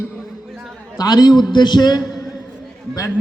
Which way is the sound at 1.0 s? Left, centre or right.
Left.